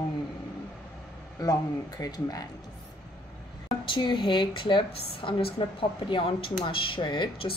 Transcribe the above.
Long curtain bands. Two hair clips. I'm just going to pop it here onto my shirt just